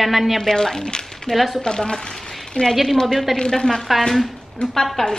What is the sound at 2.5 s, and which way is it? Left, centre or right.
Speech, left.